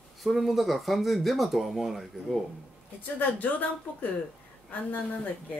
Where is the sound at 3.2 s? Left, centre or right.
Left.